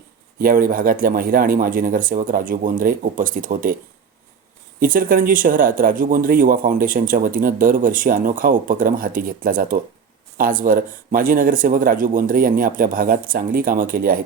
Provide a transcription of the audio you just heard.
यावेळी भागातल्या महिला आणि माजी नगरसेवक राजू बोंद्रे उपस्थित होते. इचलकरंजी शहरात राजू बोंद्रे युवा फाउंडेशनच्या वतीनं दरवर्षी अनोखा उपक्रम हाती घेतला जातो. आजवर माजी नगरसेवक राजू बोंद्रे यांनी आपल्या भागात चांगली कामं केली आहेत.